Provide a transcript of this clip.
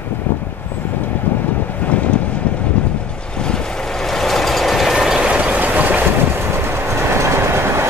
(no speech)